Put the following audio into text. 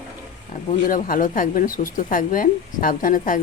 আর বন্ধুরা ভালো থাকবেন, সুস্থ থাকবেন, সাবধানে থাকবেন।